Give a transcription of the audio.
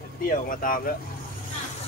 เตี้ยออกมาตามแล้ว